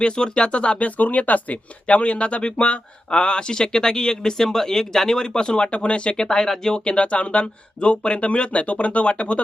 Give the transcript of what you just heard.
बेसवर त्याचाच अभ्यास करून येत असते. त्यामुळे यंदाचा पीक विमा अशी शक्यता की 1 डिसेंबर, 1 जानेवारीपासून वाटप होण्याची शक्यता आहे. राज्य व केंद्राचं अनुदान जोपर्यंत मिळत नाही तोपर्यंत वाटप होत.